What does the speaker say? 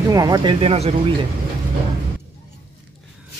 क्यों हमें तेल देना ज़रूरी है।